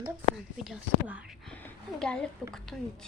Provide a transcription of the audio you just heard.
Bunun videosu var. Gəldik bu kutunun.